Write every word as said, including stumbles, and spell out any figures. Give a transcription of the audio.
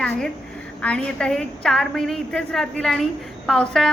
आहेत आणि आता हे चार महिने इथेच राहतील आणि पावसाळ्या.